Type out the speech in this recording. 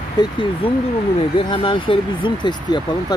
Peki zoom durumu nedir? Hemen şöyle bir zoom testi yapalım.